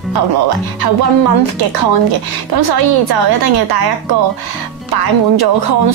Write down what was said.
哦，唔係，係 one month 嘅 con 嘅，咁所以就一定要帶一個擺滿咗 con。